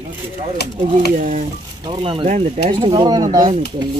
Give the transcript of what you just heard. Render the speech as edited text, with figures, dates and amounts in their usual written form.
ஐயா, இந்த டேஸ்ட்.